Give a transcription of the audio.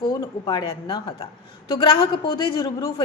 Phone ઉપાડ્યા ન હતા, તો ગ્રાહક પોતે જ રૂબરૂ.